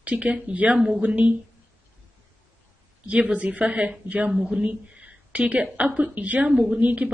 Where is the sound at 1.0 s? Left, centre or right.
Right.